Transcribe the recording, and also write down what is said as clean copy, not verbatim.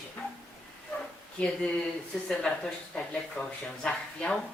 Kiedy system wartości tak lekko się zachwiał.